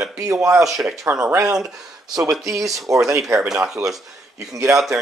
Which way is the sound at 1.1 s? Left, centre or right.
Right.